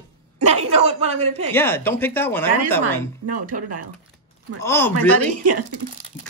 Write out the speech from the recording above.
Now you know what one I'm going to pick. Yeah, don't pick that one. I want that one. No, Totodile. Oh, really? Buddy. Yeah.